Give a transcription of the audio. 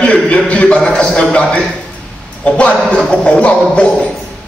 Awia pue ba na ka sɛ, Awurade, Ɔbɔade Nyankopɔn, wo a wobɔɔ me.